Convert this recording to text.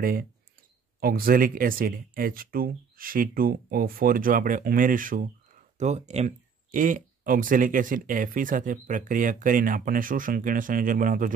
Oxalic acid H2C2O4 જો આપણે ઉમેરીશું તો એમ એ oxalic acid Fe સાથે પ્રક્રિયા કરીને આપણને શું સંકીર્ણ સંયોજન બનાવતો?